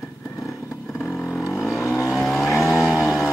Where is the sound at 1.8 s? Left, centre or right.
Left.